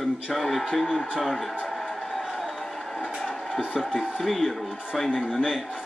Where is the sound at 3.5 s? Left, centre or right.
Centre.